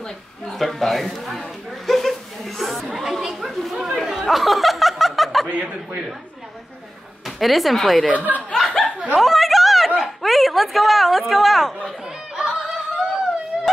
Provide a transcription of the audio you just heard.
Start dying. I think we're Wait, you have to inflate it. It is inflated. Oh my god! Wait, let's go out, let's go out.